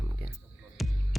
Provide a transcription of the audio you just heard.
Again.